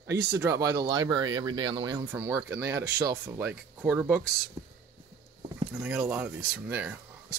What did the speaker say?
I used to drop by the library every day on the way home from work, and they had a shelf of like quarter books, and I got a lot of these from there.